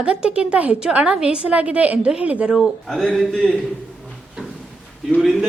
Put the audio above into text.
ಅಗತ್ಯಕ್ಕಿಂತ ಹೆಚ್ಚು ಹಣ ವ್ಯಯಿಸಲಾಗಿದೆ ಎಂದು ಹೇಳಿದರು. ಅದೇ ರೀತಿ ಇವರಿಂದ.